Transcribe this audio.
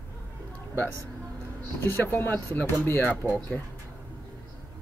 Basi kisha format inakwambia hapo okay.